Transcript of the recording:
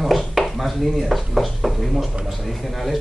Más líneas y las sustituimos por las adicionales.